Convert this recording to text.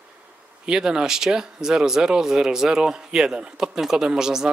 11 00001. Pod tym kodem można